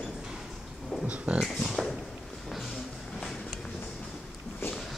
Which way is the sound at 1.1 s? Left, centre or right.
Right.